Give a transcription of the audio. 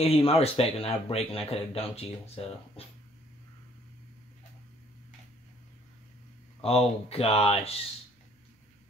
Give you my respect and I break and I could have dumped you, so. Oh gosh.